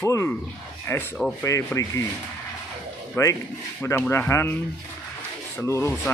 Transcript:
Full SOP Perigi. Baik, mudah-mudahan seluruh usaha.